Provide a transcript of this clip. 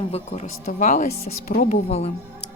Ви користувалися, спробували.